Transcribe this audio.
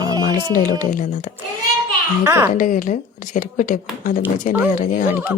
മാളൂസിന്റെ കയ്യിലോട്ട് ചെല്ലുന്നത്. ആയിക്കോട്ടെന്റെ കയ്യിൽ ഒരു ചെരുപ്പ് കിട്ടിയപ്പോൾ അതും വെച്ച് എന്നെ എറിഞ്ഞ് കാണിക്കുന്നു.